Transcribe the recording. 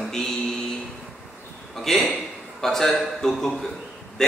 Di. Okay? Baca dokuk.